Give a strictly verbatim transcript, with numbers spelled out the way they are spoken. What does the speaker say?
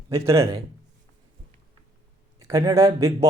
ಮಿತ್ರರೇ, ಕನ್ನಡ ಬಿಗ್.